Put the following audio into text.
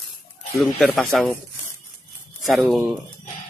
Belum terpasang sarung.